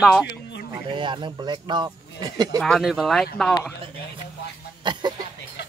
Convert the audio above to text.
ដក អត់ទេអានឹង black dog។ បាទនេះ black dog។